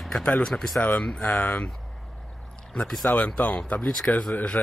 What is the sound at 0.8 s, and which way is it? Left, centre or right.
Speech, left.